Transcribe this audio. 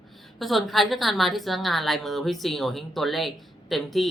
ส่วนใครที่ต้องการมาที่สำนักงานลายมือพี่ซีโงเฮงตัวเลขเต็มที่